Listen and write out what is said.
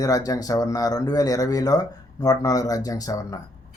రాజ్యాంగ సవరణ, 2020లో 104 రాజ్యాంగ సవరణ.